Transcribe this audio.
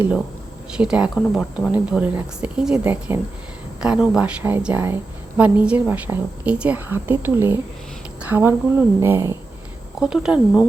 সেটা এখনও বর্তমানে ধরে রাখছে। এই যে দেখেন, কারো বাসায় যায় বা নিজের বাসায় হোক, এই যে হাতে তুলে খাবারগুলো নেয়, কতটা নোংরা।